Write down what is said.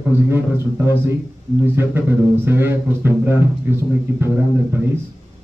Conseguir un resultado así, muy cierto, pero se debe acostumbrar, es un equipo grande del país.